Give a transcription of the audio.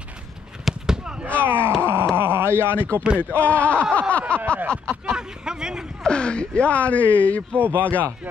Ah, Yanni copping it. Oh. Yanni, you poor bugger.